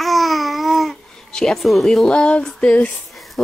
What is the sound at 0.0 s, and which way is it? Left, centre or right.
Babbling, centre.